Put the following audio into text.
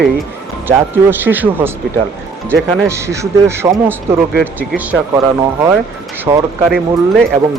জাতীয় শিশু হসপিটাল, যেখানে শিশুদের সমস্ত রোগের চিকিৎসা করানো হয় সরকারি মূল্যে এবং।